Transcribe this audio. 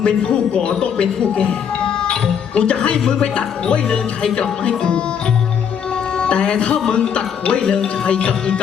เป็นผู้ก่อต้องเป็นผู้แก้ กูจะให้มึงไปตัดหัวไอ้เลิงชัยกลับมาให้กู แต่ถ้ามึงตัดหัวไอ้เลิงชัยกับอีก